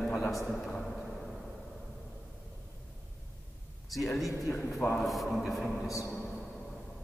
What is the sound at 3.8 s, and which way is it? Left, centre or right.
Speech, centre.